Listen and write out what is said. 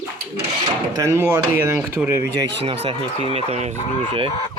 Ten młody jeden, który widzieliście na ostatnim filmie, to on jest duży.